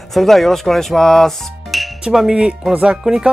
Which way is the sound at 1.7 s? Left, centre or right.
Centre.